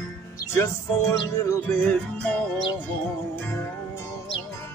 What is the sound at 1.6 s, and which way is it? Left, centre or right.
Music, centre.